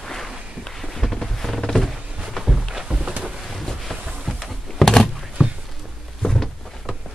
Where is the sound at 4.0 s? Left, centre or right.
Centre.